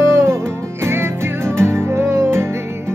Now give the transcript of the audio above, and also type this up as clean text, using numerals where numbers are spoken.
If you only.